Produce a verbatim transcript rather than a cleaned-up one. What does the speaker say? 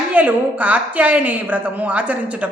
కన్యలు కాత్యాయని వ్రతము ఆచరించుట.